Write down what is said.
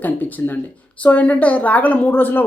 కనిపించిందండి. సో ఏంటంటే రాగల 3 రోజుల్లో.